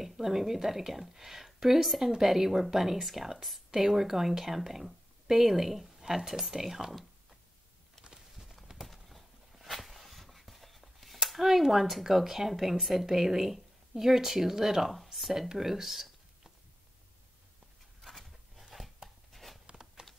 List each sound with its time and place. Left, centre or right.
0.0 s a woman's voice: centre
8.1 s clip-clop: centre
9.6 s speech: centre
15.1 s speech: centre
18.0 s a sound: centre
20.0 s typing: right